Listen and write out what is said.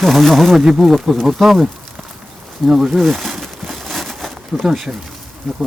Того на городі було, позгортали і наложили ту траншею.